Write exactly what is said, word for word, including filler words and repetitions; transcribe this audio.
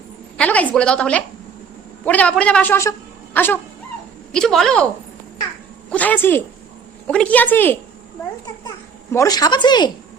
Hello guys বলে দাও তাহলে। পড়ে যাবা, পড়ে যাবা, আসো আসো আসো, কিছু বলো। কোথায় আছে? ওখানে কি আছে? বড় সাপ আছে।